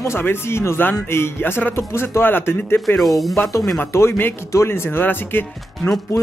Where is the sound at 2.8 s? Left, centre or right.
Centre.